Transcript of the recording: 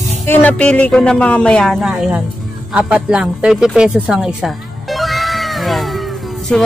Ito yung napili ko na mga mayana. Ayan. Apat lang. 30 pesos ang isa. Ayan. Kasi